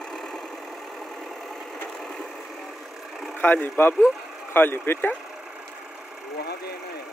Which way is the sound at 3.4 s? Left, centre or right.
Left.